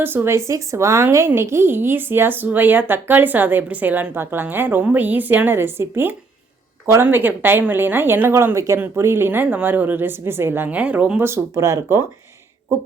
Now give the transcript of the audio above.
சுவை 6. வாங்க, இன்றைக்கி ஈஸியாக சுவையாக தக்காளி சாதம் எப்படி செய்யலான்னு பார்க்கலாங்க. ரொம்ப ஈஸியான ரெசிபி. குழம்பு வைக்கிறதுக்கு டைம் இல்லைன்னா, என்ன குழம்பு வைக்கிறதுன்னு புரியலைன்னா இந்த மாதிரி ஒரு ரெசிபி செய்யலாங்க. ரொம்ப சூப்பராக இருக்கும்.